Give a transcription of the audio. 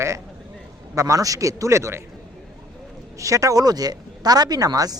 বা মানুষকে তুলে ধরে, সেটা হলো যে তারাবি নামাজ।